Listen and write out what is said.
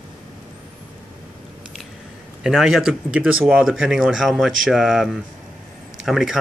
And now you have to give this a while depending on how many